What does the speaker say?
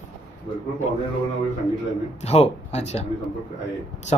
भरपूर पाहुणे लोकांना वगैरे सांगितलं मी. हो, अच्छा. आणि संपर्क आहे.